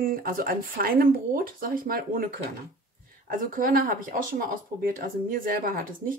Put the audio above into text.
Also an feinem Brot, sag ich mal, ohne Körner. Also Körner habe ich auch schon mal ausprobiert. Also mir selber hat es nicht